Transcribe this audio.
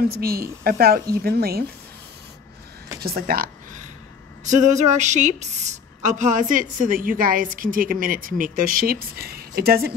To be about even length, just like that. So those are our shapes. I'll pause it so that you guys can take a minute to make those shapes. It doesn't